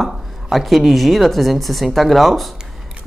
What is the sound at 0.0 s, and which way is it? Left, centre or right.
A woman's voice, centre.